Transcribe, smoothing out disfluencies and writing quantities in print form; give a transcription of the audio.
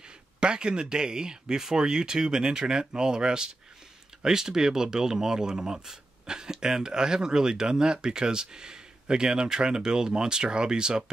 Back in the day, before YouTube and internet and all the rest, I used to be able to build a model in a month. And I haven't really done that because, again, I'm trying to build Monster Hobbies up.